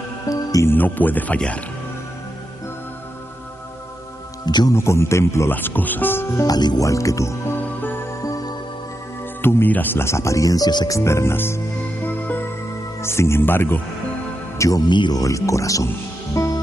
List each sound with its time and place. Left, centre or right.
0.3 s music: left
0.7 s speech: left
4.5 s speech: left
4.7 s speech: left
5.5 s speech: left
6.4 s speech: left
6.8 s speech: left
9.4 s speech: left
10.0 s speech: left
10.9 s music: left
13.0 s speech: left
14.9 s speech: left
15.1 s speech: left
16.3 s music: left